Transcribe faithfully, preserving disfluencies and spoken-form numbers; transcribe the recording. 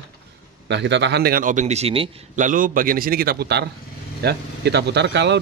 Nah, kita tahan dengan obeng di sini, lalu bagian di sini kita putar, ya. Kita putar. Kalau